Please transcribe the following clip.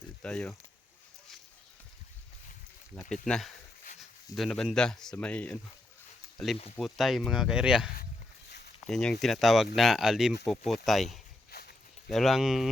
Dito tayo. Lapit na. Doon na banda sa may ano, Alimpuputay mga ka-area. Yan yung tinatawag na Alimpuputay. Dalawang